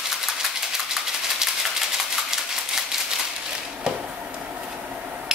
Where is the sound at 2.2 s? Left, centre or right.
Centre.